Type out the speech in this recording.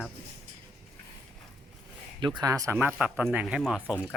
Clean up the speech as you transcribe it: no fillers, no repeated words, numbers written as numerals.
ลูกค้าสามารถปรับตำแหน่งให้เหมาะสมกับ